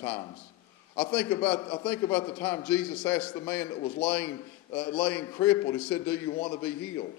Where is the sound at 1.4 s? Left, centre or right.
Left.